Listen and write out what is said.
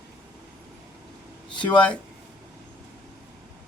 शिवाय.